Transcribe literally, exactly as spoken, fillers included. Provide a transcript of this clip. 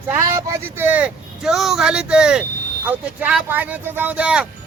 चहा पाजिते, जेऊ घालिते. अहो, ते चहा पाण्याचं जाऊ द्या.